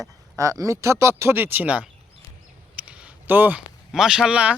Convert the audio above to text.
মিথ্যা তথ্য দিচ্ছি না। তো মাশাল্লাহ।